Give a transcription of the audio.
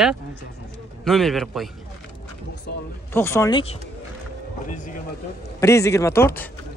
Nomer berib qo'ying. 90lik 124. 124.